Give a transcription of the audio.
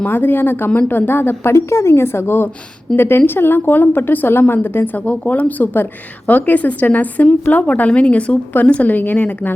மாதிரியான கமெண்ட் வந்தால் அதை படிக்காதீங்க சகோ. இந்த டென்ஷன்லாம் கோலம் பற்றி சொல்ல மறந்துட்டேன் சகோ. கோலம் super. Okay sister, நான் சிம்பிளாக போட்டாலுமே நீங்கள் சூப்பர்னு சொல்லுவீங்கன்னு எனக்கு நல்லா.